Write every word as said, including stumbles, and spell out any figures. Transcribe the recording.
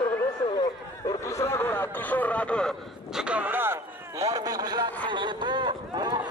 और दूसरा घोड़ा किशोर राठौड़ जी का उड़ान मोरबी गुजरात से। ये दो।